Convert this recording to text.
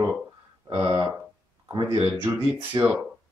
come dire, giudizio.